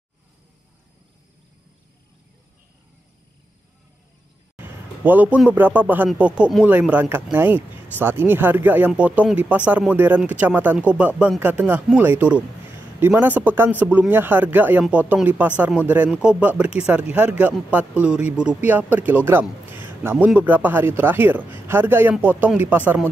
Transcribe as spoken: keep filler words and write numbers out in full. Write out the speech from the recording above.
Walaupun beberapa bahan pokok mulai merangkak naik, saat ini harga ayam potong di pasar modern Kecamatan Kobak, Bangka Tengah mulai turun. Di mana sepekan sebelumnya harga ayam potong di pasar modern Kobak berkisar di harga empat puluh ribu rupiah per kilogram. Namun beberapa hari terakhir, harga ayam potong di pasar modern